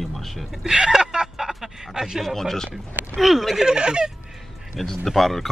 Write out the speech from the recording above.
My shit. I thought you was gonna just dip out of the car.